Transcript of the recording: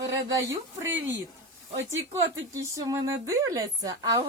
Передаю привіт. Оті котики, що мене дивляться, а.